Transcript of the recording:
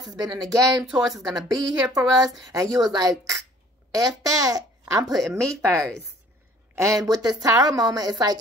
Has been in the game. Taurus is going to be here for us. And you was like, F that. I'm putting me first. And with this Tower moment, it's like